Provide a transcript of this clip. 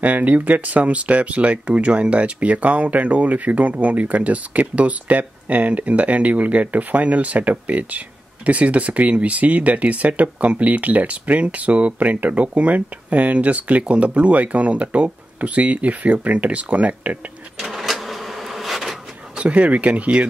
And you get some steps like to join the HP account and all. If you don't want, you can just skip those steps, and in the end you will get a final setup page. This is the screen we see, that is setup complete, let's print. So print a document and just click on the blue icon on the top to see if your printer is connected. So here we can hear